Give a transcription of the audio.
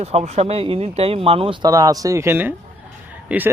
সবসময় any time মানুষ তারা আসে এখানে এসে।